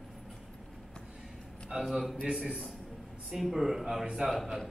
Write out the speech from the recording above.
Also this is simple result, but